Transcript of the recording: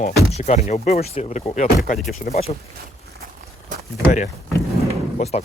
В шикарній оббивочці. Я таких кадіків ще не бачив. Двері ось так.